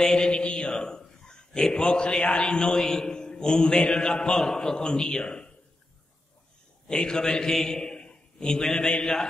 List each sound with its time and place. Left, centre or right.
0.0 s a man's voice: centre
6.9 s a man's voice: centre